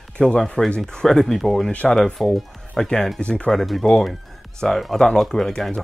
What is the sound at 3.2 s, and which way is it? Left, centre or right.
Speech, left.